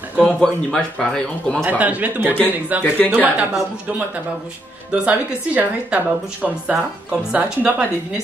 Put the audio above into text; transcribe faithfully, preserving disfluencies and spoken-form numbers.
Quand on voit une image pareille, on commence par Attends, je vais te montrer un exemple. Donne-moi ta babouche, donne-moi ta babouche. Donc ça veut dire que si j'arrête ta babouche comme ça, comme ça, tu ne dois pas deviner.